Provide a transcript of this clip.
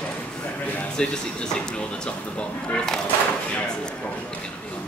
Yeah, so just ignore the top and the bottom quartiles. Everything else is probably going to be on.